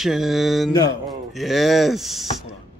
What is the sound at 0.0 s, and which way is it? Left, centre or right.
A man's voice, centre.